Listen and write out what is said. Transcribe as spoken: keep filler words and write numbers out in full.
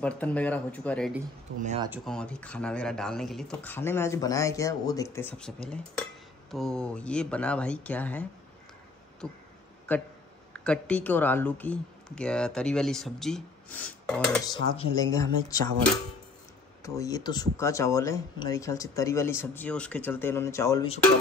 बर्तन वगैरह हो चुका रेडी, तो मैं आ चुका हूँ अभी खाना वगैरह डालने के लिए। तो खाने में आज बनाया क्या है वो देखते हैं सबसे पहले। तो ये बना भाई क्या है, तो कट कट्टी के और आलू की तरी वाली सब्जी, और साथ में लेंगे हमें चावल। तो ये तो सूखा चावल है, मेरे ख्याल से तरी वाली सब्जी है, उसके चलते इन्होंने चावल भी सूखा।